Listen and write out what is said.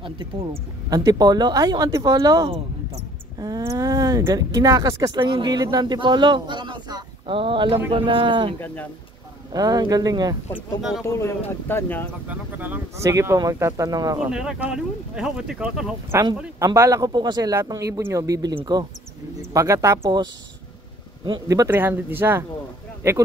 Antipolo. Antipolo? Ah, yung Antipolo. Oo, ito. Ah, kinakaskas lang yung gilid ng Antipolo. Oo, oh, alam ko na. Ganyan. Ah, ang galing ah. Pag tumutulo yung agta niya, Sige po, magtatanong ako. Ang bala ko po kasi lahat ng ibon nyo, bibiling ko. Pagkatapos, di ba 300 isa? Oo. Eh kung